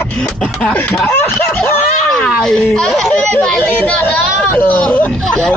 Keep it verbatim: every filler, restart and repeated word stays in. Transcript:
Ay, Ay, maldito loco.